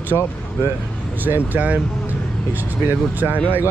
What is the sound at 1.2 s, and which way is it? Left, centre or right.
Speech, right.